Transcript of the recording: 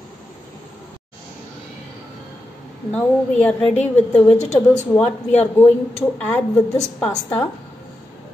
Now we are ready with the vegetables what we are going to add with this pasta.